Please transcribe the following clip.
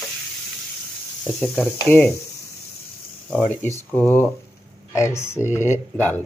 ऐसे करके और इसको ऐसे डाल।